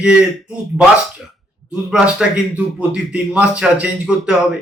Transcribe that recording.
যে টুথব্রাশটা কিন্তু প্রতি 3 মাস ছাড়া চেঞ্জ করতে হবে।